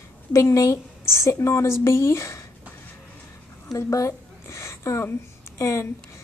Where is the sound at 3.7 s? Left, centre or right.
Left.